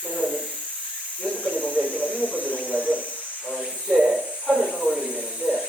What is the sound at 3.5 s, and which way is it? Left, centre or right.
Hiss, centre.